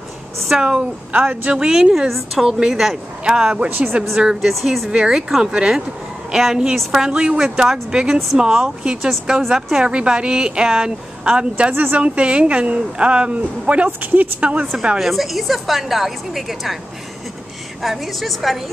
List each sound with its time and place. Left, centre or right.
0.5 s speech: centre
1.1 s speech: right
1.5 s speech: centre
3.7 s speech: right
4.4 s a woman's voice: centre
5.5 s a woman's voice: centre
11.7 s a woman's voice: right
12.0 s a woman's voice: right
13.8 s a woman's voice: right
14.4 s a woman's voice: right
15.0 s a woman's voice: centre
17.8 s a woman's voice: centre